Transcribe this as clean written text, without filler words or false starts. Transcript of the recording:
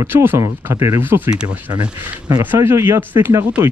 調査の過程で嘘ついてましたね。なんか最初威圧的なことを言